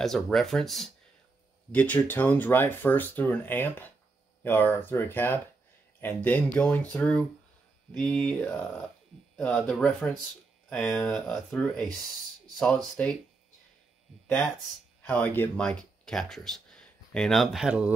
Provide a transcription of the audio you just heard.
As a reference, get your tones right first through an amp or through a cab, and then going through the reference through a solid state. That's how I get mic captures. And I've had a